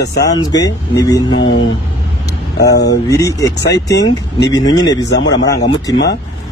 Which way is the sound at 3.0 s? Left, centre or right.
Centre.